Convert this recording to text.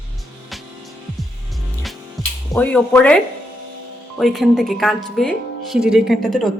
ওই ওপরের ওইখান থেকে কাঁচ বেয়ে সিঁড়ির এখানটাতে রোদ।